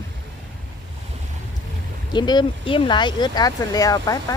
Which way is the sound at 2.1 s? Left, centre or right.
Centre.